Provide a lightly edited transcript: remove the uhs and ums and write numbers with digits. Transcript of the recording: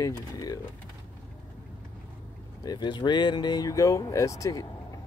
Yeah. If it's red and then you go, that's a ticket.